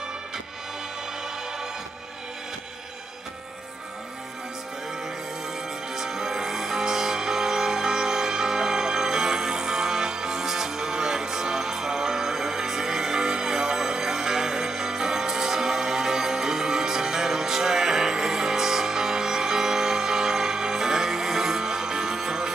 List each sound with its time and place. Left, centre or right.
5.9 s music: centre